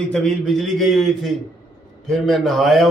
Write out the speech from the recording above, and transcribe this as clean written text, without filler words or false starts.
तवील बिजली गई हुई थी, फिर मैं नहाया।